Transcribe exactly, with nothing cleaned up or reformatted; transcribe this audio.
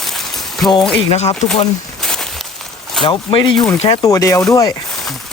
โพรงอีกนะครับ ทุกคน แล้วไม่ได้อยู่แค่ตัวเดียวด้วย